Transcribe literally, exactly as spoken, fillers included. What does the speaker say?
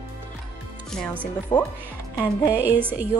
nails in before. And there is your